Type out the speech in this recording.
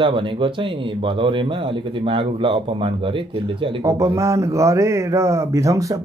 भनेको चाहिँ भदौरेमा अलिकति महागुरुलाई अपमान गरे, त्यसले चाहिँ अलिक अपमान गरे र विध्वंस।